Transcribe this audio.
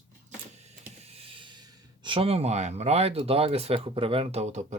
Що ми маємо? Райдо, Дагас, зверху перевернута, Ауто.